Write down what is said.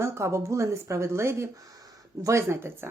Або були несправедливі, визнайте це.